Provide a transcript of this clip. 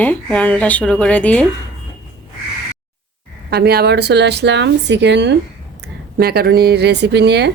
রান্নাটা শুরু করে দিই। আমি আবারও চলে আসলাম চিকেন ম্যাকারনির রেসিপি নিয়ে।